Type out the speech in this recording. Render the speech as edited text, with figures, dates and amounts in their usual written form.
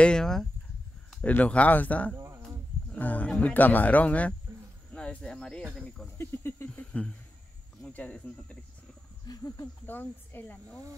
Va. Enojado está. Ah, muy camarón, ¿eh? No, ese amarillo es de mi color. Mucha desnutrición. Don el.